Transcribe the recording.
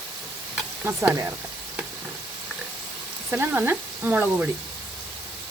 മസാല ചേർക്കാം. മസാല എന്ന് പറഞ്ഞാൽ മുളക് പൊടി.